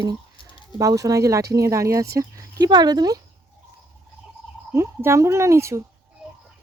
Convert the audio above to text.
বাবু সোনাই যে লাঠি নিয়ে দাঁড়িয়ে আছে। কি পারবে তুমি? জামরুল না নিচু?